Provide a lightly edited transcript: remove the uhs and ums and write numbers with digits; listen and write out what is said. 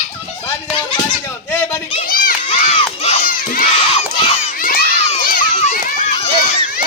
બહાર નહીં જવાનું, બહાર નહીં જવાનું. એ બહાર.